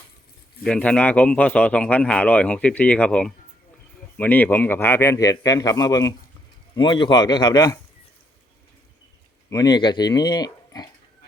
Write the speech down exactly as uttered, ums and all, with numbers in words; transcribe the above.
เดือนธันวาคมพศสองพันห้าร้อยหกสิบสี่ครับผม มื้อนี้ผมกับพาแฟนเพจแฟนคลับมาเบิ่ง งัวอยู่คอกเด้อครับเด้อ มื้อนี้ก็สิมี